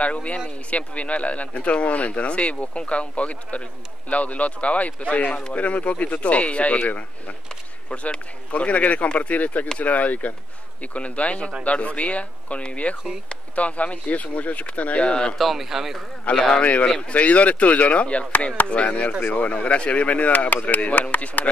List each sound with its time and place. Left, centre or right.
0.0 s speech: left
15.0 s a man's voice: left
15.3 s speech: centre
16.5 s a man's voice: left